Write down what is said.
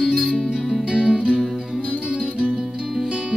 (no speech)